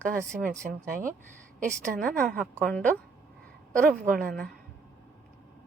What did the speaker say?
ಹಸಿಮೆಣಸಿನ್ಕಾಯಿ ಇಷ್ಟನ್ನು ನಾವು ಹಾಕ್ಕೊಂಡು ರುಬ್ಕೊಳ್ಳೋಣ.